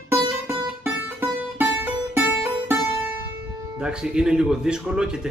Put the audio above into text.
Εντάξει, είναι λίγο δύσκολο και